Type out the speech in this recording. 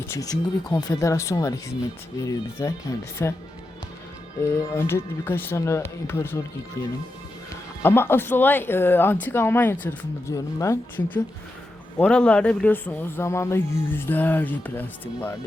Geçiyor. Çünkü bir konfederasyon olarak hizmet veriyor bize kendisi. Öncelikle birkaç tane imparatorluk ekleyelim. Ama asıl olay antik Almanya tarafında diyorum ben. Çünkü oralarda biliyorsunuz zamanında yüzlerce prenslim vardı.